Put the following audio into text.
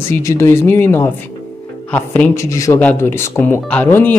E de 2009, à frente de jogadores como Aronian,